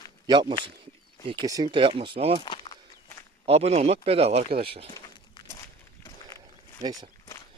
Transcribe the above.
Yapmasın. Kesinlikle yapmasın ama abone olmak bedava arkadaşlar. Neyse.